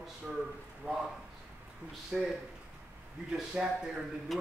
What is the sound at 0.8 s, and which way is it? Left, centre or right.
Speech, centre.